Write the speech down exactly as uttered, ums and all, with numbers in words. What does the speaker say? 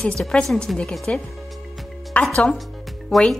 Is the present indicative. Attends, wait.